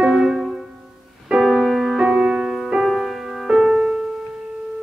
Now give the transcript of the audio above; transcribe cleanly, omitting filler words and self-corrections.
(no speech)